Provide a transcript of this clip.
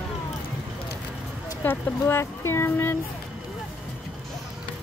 Got the Black Pyramid.